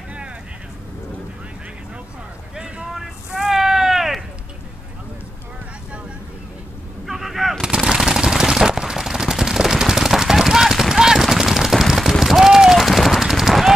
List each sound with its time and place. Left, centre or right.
2.5 s boat: centre
2.9 s vehicle: centre
7.1 s artillery fire: centre
7.6 s machine gun: centre